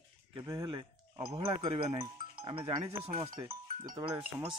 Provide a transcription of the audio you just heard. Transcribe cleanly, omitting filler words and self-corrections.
କେବେ ହେଲେ ଅବହେଳା କରିବା ନାହିଁ। ଆମେ ଜାଣିଛେ ସମସ୍ତେ, ଯେତେବେଳେ ସମସ୍ୟା।